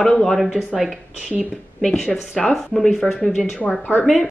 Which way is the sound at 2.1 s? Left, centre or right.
Centre.